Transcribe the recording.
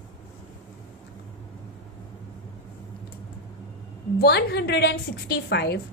165.